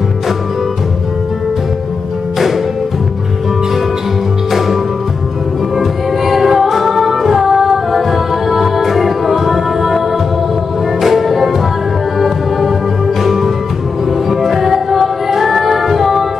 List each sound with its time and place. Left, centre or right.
2.3 s music: centre
4.5 s music: centre
5.8 s music: centre